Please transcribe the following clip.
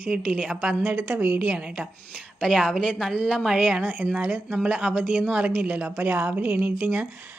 കിട്ടിയില്ലേ, അപ്പോൾ അന്നെടുത്ത വീഡിയോ ആണ് കേട്ടോ. അപ്പോൾ രാവിലെ നല്ല മഴയാണ്, എന്നാലും നമ്മൾ അവധിയൊന്നും അറിഞ്ഞില്ലല്ലോ. അപ്പോൾ രാവിലെ എണീറ്റ് ഞാൻ